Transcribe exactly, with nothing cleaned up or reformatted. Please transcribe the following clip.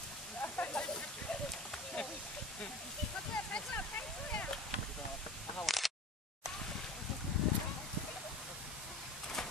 快过来，拍过来，拍过来！